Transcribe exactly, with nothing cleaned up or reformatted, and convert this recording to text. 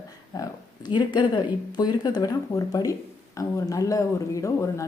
இருக்கிறத இப்போ இருக்கிறத விட ஒரு படி ஒரு நல்ல ஒரு வீடோ ஒரு நல்ல.